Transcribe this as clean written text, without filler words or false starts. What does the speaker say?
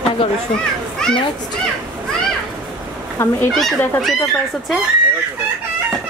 1100। Next আমি এটা একটু দেখাচ্ছি, এটা প্রাইস হচ্ছে 1100 টাকা।